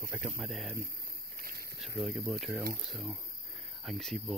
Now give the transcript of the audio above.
Go pick up my dad. It's a really good blood trail, so I can see bull.